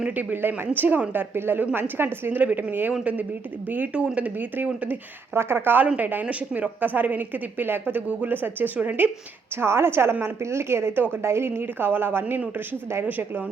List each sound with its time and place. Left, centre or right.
0.2 s a woman's voice: right
9.6 s a woman's voice: right